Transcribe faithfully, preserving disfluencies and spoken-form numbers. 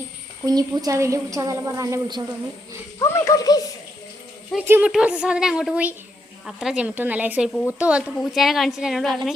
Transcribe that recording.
കുഞ്ഞിപ്പൂച്ച, വലിയ പൂച്ച എന്നെല്ലാം പറഞ്ഞ് എന്നെ വിളിച്ചോണ്ട് വന്നു. ഓ my God guys, ഒരു ചിമിട്ട് പോലത്തെ സാധനം അങ്ങോട്ട് പോയി. അത്ര ചിമിട്ടൊന്നല്ല ഗൈസ്, ഒരു പൂത്ത് പോലത്തെ പൂച്ചേനെ കാണിച്ചിട്ട് എന്നോട് പറഞ്ഞു.